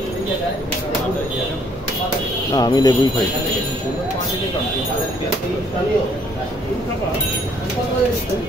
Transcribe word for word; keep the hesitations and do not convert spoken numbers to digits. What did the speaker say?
না, আমি লেবুই খাই।